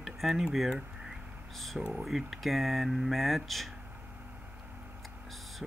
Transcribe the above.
anywhere so it can match. So